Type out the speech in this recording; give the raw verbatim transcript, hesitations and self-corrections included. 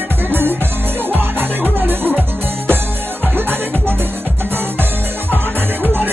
You want the holy.